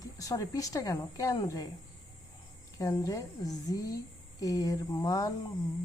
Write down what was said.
Sorry, পৃষ্ঠে কেন, কেন্দ্রে, কেন্দ্রে জি এর মান।